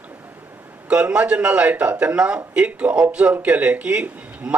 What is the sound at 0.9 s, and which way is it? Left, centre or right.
Speech, centre.